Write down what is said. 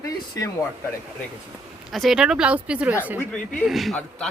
Same ওয়ার্কটা রেখেছি। আচ্ছা, এটারও ব্লাউজ পিস রয়েছে। With BP. আর তার